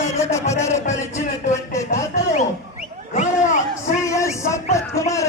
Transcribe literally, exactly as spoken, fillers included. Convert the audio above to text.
నూట పదహారు రూపాయలు ఇచ్చినటువంటి దాతలు గౌరవ శ్రీ ఎస్ సంపత్ కుమార్.